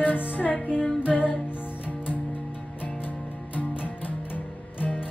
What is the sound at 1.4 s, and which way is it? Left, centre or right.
Music, left.